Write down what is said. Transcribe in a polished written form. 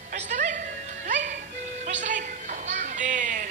Where's the light? Light? Where's the light? There.